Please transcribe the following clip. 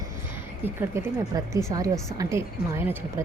ఇక్కడికైతే మేము ప్రతిసారి వస్తాం, అంటే మా ఆయన వచ్చిన.